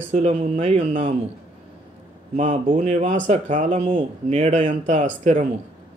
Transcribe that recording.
పరదేశులమునై ఉన్నాము. మా భూనివాస కాలము నీడ ఎంత అస్థిరము.